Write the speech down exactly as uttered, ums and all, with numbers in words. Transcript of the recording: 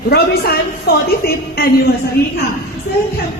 โรบินสัน forty-fifth Anniversary ค่ะ ซึ่งแคม